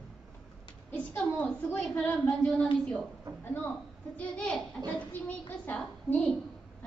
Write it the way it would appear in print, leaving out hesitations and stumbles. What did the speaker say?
でしかもすごい波乱万丈なんですよ。途中でアタッチメイト社に。